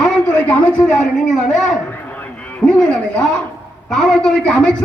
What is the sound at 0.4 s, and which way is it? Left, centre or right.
Speech, centre.